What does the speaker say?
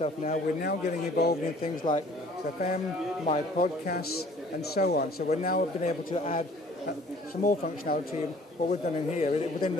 Now we're now getting involved in things like FM, My Podcasts, and so on. So we're now been able to add some more functionality in what we've done in here within.